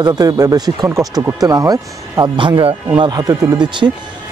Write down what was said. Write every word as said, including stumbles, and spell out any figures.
যাতে বেশিক্ষণ কষ্ট করতে না হয়, হাত ভাঙ্গা ওনার হাতে তুলে দিচ্ছি।